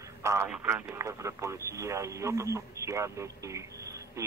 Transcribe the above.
En frente del jefe de policía y otros oficiales y